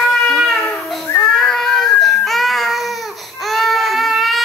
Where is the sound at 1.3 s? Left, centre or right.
Centre.